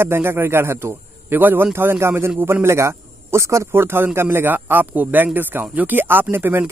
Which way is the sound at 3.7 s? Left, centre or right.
Right.